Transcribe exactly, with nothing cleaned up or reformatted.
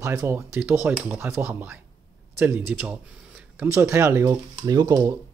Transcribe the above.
Pi Four，亦都可以同個 Pi Four 合埋，即係連接咗。咁所以睇下你個你嗰個。